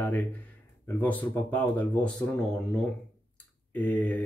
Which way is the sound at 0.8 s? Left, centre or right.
Centre.